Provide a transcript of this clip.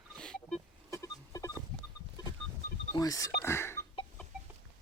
Ось.